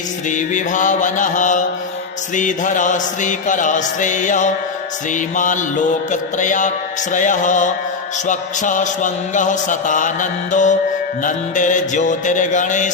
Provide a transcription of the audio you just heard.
श्रीविभावनः। श्रीधरः श्रीकरः श्रेयः श्रीमाल्लोकत्रयाश्रयः। स्वच्छः स्वङ्गः शतानन्दो नन्दिर्ज्योतिर्गणेश।